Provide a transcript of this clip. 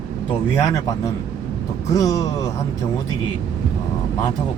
또 위안을 받는 또 그러한 경우들이 많다고.